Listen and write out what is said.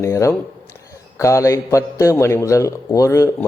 நேரம் காலை 10 மணி முதல் 1.